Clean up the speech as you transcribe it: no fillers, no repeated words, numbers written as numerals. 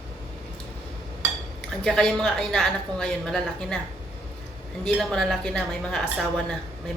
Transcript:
At saka yung mga inaanak ko ngayon, malalaki na. Hindi lang malalaki na, may mga asawa na. May